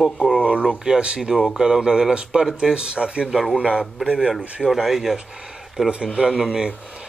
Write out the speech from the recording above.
Poco lo que ha sido cada una de las partes, haciendo alguna breve alusión a ellas, pero centrándome